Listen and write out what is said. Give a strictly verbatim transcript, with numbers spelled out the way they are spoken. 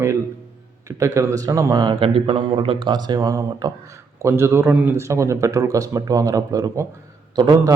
Mile கிட்டக்க இருந்துச்சுன்னா நம்ம கண்டிப்பான முறையில் காசே வாங்க மாட்டோம். கொஞ்சம் தூரம் இருந்துச்சுன்னா கொஞ்சம் பெட்ரோல் காசு மட்டும் வாங்குறாப்புல இருக்கும். தொடர்ந்து.